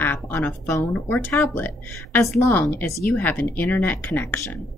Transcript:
App on a phone or tablet, as long as you have an internet connection.